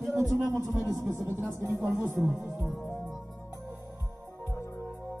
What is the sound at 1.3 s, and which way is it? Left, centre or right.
Speech, right.